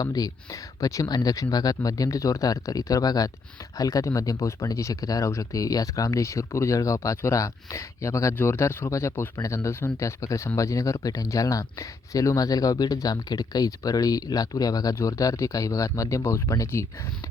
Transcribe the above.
मध्ये पश्चिम आणि दक्षिण भागात मध्यम ते जोरदार तर इतर भागात हलका ते मध्यम पाऊस पडण्याची शक्यता राहू शकते. याच काळामध्ये शिरपूर, जळगाव, पाचोरा या भागात जोरदार स्वरूपाचा पाऊस पडण्याचा अंदाज असून त्याचप्रकारे संभाजीनगर, पैठण, जालना, सेलू, माजलगाव, बीड, जामखेड, कैज, परळी, लातूर या भागात जोरदार ते काही भागात मध्यम पाऊस पडण्याची.